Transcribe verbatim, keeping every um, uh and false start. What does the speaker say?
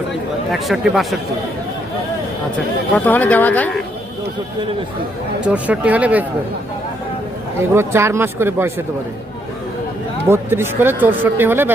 একষট্টি বাষট্টি। আচ্ছা, কত হলে দেওয়া যায়? চৌষট্টি হলে বেচবেন। এগুলো চার মাস করে বয়স হতে পারে। বত্রিশ করে চৌষট্টি হলে।